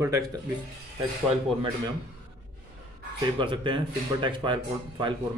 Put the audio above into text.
Text file format में हम save कर सकते हैं। Simple text file format.